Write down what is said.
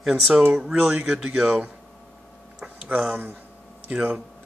And so really good to go. You know,